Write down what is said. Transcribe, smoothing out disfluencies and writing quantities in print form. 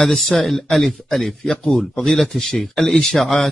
هذا السائل ألف ألف يقول: فضيلة الشيخ، الإشاعات.